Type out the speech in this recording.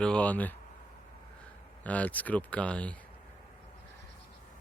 Czerwony. Nawet z kropkami.